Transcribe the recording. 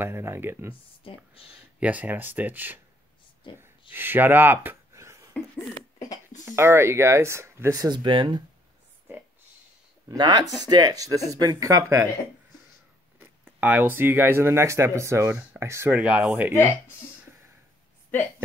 Planning on getting. Stitch. Yes, Hannah, Stitch. Stitch. Shut up. Stitch. All right, you guys. This has been Stitch. Not Stitch. This has been Cuphead. Stitch. I will see you guys in the next episode. I swear to God, I will hit you. Stitch. Stitch.